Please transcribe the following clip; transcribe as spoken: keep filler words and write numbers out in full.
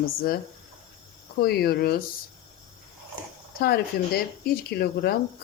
Koyuyoruz. Tarifimde bir kilogram.